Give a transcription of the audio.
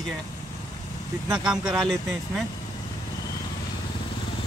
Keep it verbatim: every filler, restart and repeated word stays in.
है, तो इतना काम करा लेते हैं इसमें।